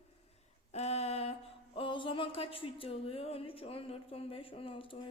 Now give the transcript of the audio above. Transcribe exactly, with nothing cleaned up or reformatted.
Ee, o zaman kaç video oluyor? on üç, on dört, on beş, on altı, on yedi.